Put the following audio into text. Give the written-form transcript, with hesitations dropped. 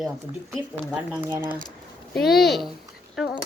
Yang sedikit pun gandangnya nah. Nih.